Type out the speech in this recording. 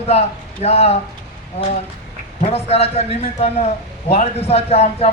सुद्धा या पुरस्काराच्या निमित्तानं वाढदिवसाच्या आमच्या.